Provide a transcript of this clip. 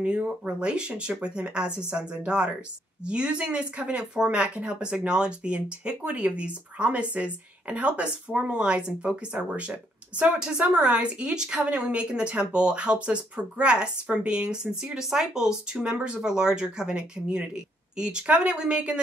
New relationship with him as his sons and daughters. Using this covenant format can help us acknowledge the antiquity of these promises and help us formalize and focus our worship. So to summarize, each covenant we make in the temple helps us progress from being sincere disciples to members of a larger covenant community. Each covenant we make in the